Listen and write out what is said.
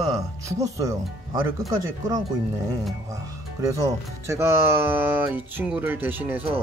죽었어요. 알을 끝까지 끌어안고 있네. 와, 그래서 제가 이 친구를 대신해서.